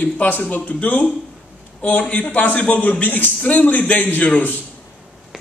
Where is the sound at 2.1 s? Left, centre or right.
Left.